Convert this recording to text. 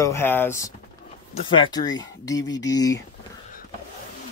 Has the factory DVD.